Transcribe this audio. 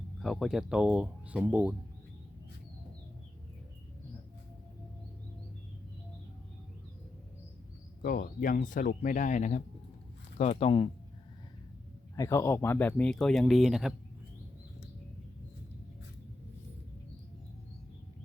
เขาก็จะโตสมบูรณ์ ก็ยังสรุปไม่ได้นะครับ ก็ต้อง ให้เขาออกมาแบบนี้ก็ยังดีนะครับ